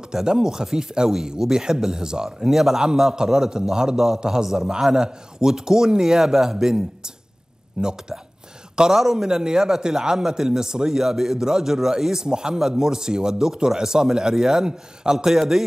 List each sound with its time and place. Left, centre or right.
0.1 s speech: centre